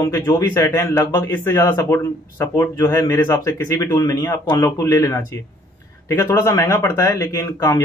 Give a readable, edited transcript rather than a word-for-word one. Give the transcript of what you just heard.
के जो भी सेट हैं लगभग इससे ज़्यादा सपोर्ट जो है मेरे हिसाब से किसी भी टूल में नहीं है। आपको अनलॉक टूल ले लेना चाहिए, ठीक है। थोड़ा सा महंगा पड़ता है लेकिन काम।